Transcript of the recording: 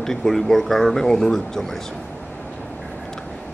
কৰিবৰ কাৰণে অনুৰোধ জনাইছোঁ।